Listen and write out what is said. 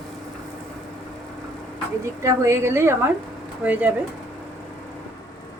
এদিকটা হয়ে গেলেই আমার হয়ে যাবে।